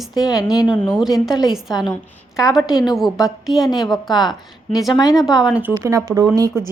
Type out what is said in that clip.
ఇస్తే నేను నూరింతలు ఇస్తాను. కాబట్టి నువ్వు భక్తి అనే ఒక నిజమైన భావన చూపినప్పుడు నీకు.